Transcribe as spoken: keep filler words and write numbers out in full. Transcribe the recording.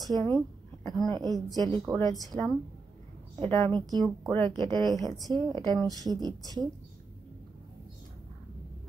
আমি এখন এই জেলি করেছিলাম, এটা আমি কিউব করে কেটে রেখেছি, এটা মিশিয়ে দিচ্ছি।